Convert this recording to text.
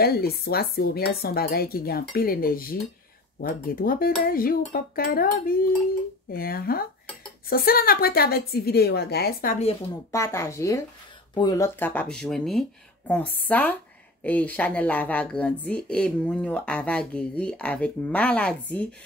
Leswa, siwo myèl se yon bagay ki gen anpil enèji. W ap gen twòp enèji, ou p ap ka dòmi. So, se la n ap rete avèk ti videyo a, guys. Pa bliye pou nou pataje l, pou yon lòt kapab jwenn li. Konsa, e chanèl la va grandi e moun yo ava geri avèk maladi.